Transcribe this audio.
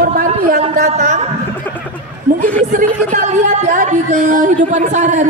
Korban yang datang. Mungkin ini sering kita lihat ya di kehidupan sehari-hari.